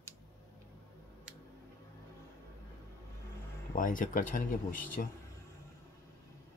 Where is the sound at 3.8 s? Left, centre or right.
Left.